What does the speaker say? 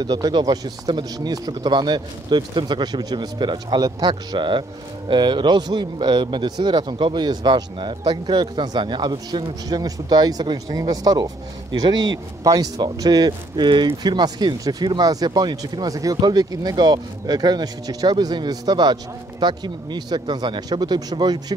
Do tego właśnie system medyczny nie jest przygotowany, to w tym zakresie będziemy wspierać, ale także rozwój medycyny ratunkowej jest ważny w takim kraju jak Tanzania, aby przyciągnąć tutaj zagranicznych inwestorów. Jeżeli państwo, czy firma z Chin, czy firma z Japonii, czy firma z jakiegokolwiek innego kraju na świecie chciałaby zainwestować w takim miejscu jak Tanzania, chciałby tutaj przywieźć